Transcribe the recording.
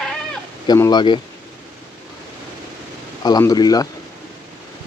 কেমন লাগে। আলহামদুলিল্লাহ।